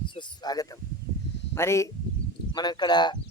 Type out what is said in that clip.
సుస్వాగతం. మరి మనం ఇక్కడ